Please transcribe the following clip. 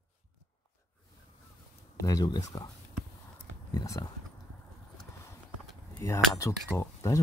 大丈夫ですか皆さん。いやー、ちょっと、大丈夫。